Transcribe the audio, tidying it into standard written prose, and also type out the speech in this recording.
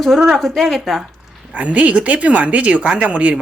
덜어라, 그 떼야겠다. 안 돼. 이거 떼피면 안 되지. 이거 간장물이.